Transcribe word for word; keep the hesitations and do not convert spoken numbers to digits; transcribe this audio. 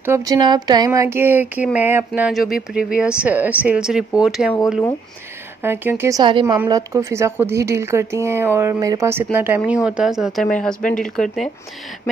तो अब जनाब टाइम आ गया है कि मैं अपना जो भी previous sales report है वो लूँ, क्योंकि सारे मामलात को फ़िज़ा ख़ुद ही डील करती हैं और मेरे पास इतना टाइम नहीं होता, ज़्यादातर मेरे हस्बैंड डील करते हैं। मैं।